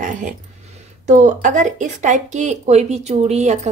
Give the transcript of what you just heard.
है। तो अगर इस टाइप की कोई भी चूड़ी या